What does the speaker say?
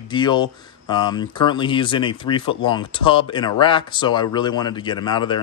Deal. Currently, he is in a 3-foot long tub in a rack, so I really wanted to get him out of there.